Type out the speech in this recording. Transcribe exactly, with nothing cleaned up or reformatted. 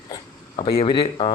അപ്പോൾ ഇവർ.